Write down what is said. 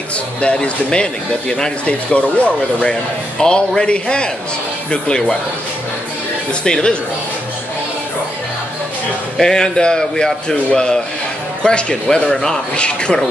That is demanding that the United States go to war with Iran already has nuclear weapons, the state of Israel. And we ought to question whether or not we should go to